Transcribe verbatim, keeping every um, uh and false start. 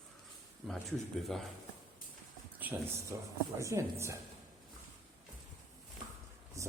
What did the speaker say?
Maciuś bywa często w łazience.